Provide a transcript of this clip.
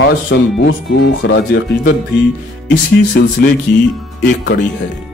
सुभाष चंद्र बोस को खराज अकीदत भी इसी सिलसिले की एक कड़ी है।